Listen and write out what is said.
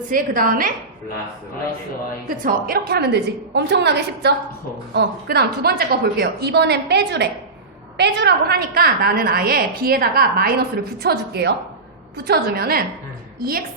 그치? 그 다음에 플러스 플러스 y. 그쵸? 이렇게 하면 되지. 엄청나게 쉽죠? 그 다음 두 번째 거 볼게요. 이번엔 빼주래. 빼주라고 하니까 나는 아예 b에다가 마이너스를 붙여줄게요. 붙여주면은 2x.